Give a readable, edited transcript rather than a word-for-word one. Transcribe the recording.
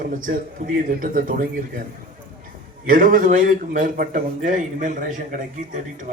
முதலமைச்சர் புதிய திட்டத்தை தொடங்கியிருக்கார். 70 வயதுக்கு மேற்பட்டவங்க இனிமேல் ரேஷன் கடைக்கு தேடிட்டு.